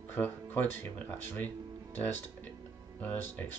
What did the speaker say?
Quite human, actually. Durst.